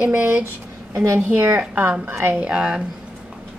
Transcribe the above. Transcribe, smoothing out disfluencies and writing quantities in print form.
Image, and then here I